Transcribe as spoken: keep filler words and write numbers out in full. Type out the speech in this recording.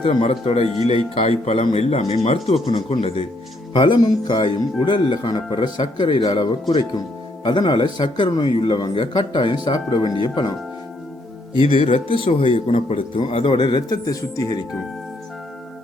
மரத்தோட இலை, காய், பழம் எல்லாமே மருத்துவ குணம் கொண்டது. பழமும் காயும் உடல்ல காணப்படுற சர்க்கரை அளவை குறைக்கும். அதனால சர்க்கரை நோய் உள்ளவங்க கட்டாயம் சாப்பிட வேண்டிய பழம் இது. இரத்த சோகையை குணப்படுத்தும், அதோட இரத்தத்தை சுத்திகரிக்கும்.